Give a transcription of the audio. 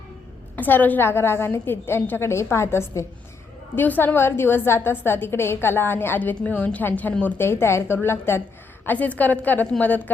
सरोज रागारागाने ती त्यांच्याकडे पाहत असते. दिवसांवर दिवस जात असतात. इकडे कला आणि अद्वैत मिळून छान छान मूर्त्याही तयार करू लागतात. असेच करत करत मदत.